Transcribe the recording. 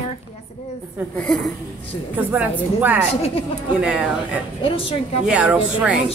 Yes, it is. Because when it's wet, you know, it'll shrink up. Yeah, it'll shrink.